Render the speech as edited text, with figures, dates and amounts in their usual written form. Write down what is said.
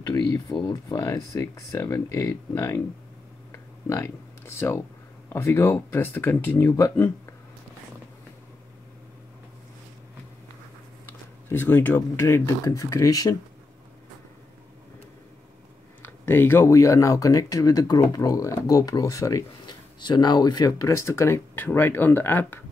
3, 4, 5, 6, 7, 8, 9, 9. So off you go, press the continue button. It's going to upgrade the configuration. There you go, we are now connected with the GoPro, sorry. So now if you have pressed the connect right on the app,